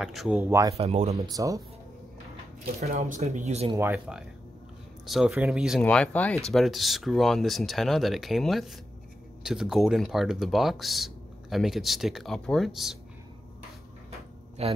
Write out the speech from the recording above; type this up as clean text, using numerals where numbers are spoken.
Actual Wi-Fi modem itself. But for now, I'm just going to be using Wi-Fi. So if you're going to be using Wi-Fi, it's better to screw on this antenna that it came with to the golden part of the box and make it stick upwards. And